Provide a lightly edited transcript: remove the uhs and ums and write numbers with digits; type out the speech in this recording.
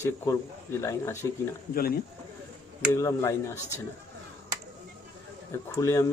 Check করব যে line আছে কি না। জলে নিয়ে দেখলাম লাইন আসছে না। খুলে আমি।